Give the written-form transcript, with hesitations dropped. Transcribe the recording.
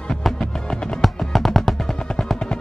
(no speech)